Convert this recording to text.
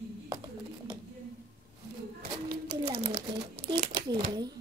Đây là một cái tip gì đấy.